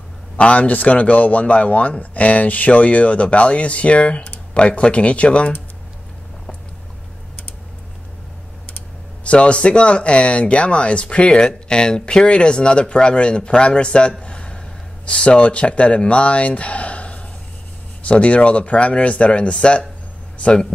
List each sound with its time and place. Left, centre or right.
0.4 s speech: left
9.2 s speech: left
14.2 s a sound: left
15.0 s speech: left